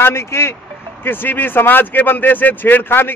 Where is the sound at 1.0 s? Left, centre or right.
Left.